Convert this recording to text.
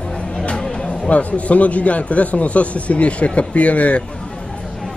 Guarda, sono gigante, adesso non so se si riesce a capire.